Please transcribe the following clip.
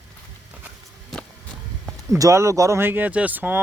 জল গরম হয়ে গিয়েছে।